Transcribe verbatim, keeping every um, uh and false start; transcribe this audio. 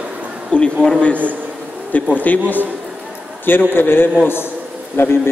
Uniformes deportivos. Quiero que le demos la bienvenida.